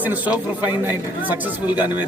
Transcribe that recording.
Super fine సక్సెస్ఫుల్గా.